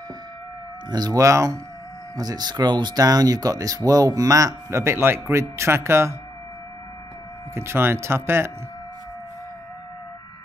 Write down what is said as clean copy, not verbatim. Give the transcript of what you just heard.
As well, as it scrolls down, you've got this world map, a bit like GridTracker. You can try and tap it.